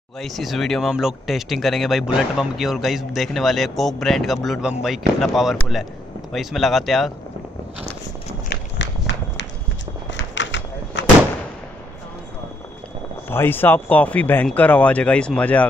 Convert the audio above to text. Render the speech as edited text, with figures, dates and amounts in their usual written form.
Guys इस video में हम लोग टेस्टिंग करेंगे भाई बुलेट बम की, और गाइस देखने वाले हैं कोक ब्रांड का बुलेट बम भाई कितना पावरफुल है। भाई इसमें लगाते हैं आग। भाई साहब काफ़ी भयंकर आवाज़ है गाइस, मज़ा आ।